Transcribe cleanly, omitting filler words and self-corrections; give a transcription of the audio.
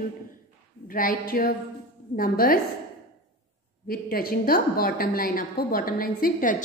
Write your numbers with touching the bottom line. आपको bottom line से touch.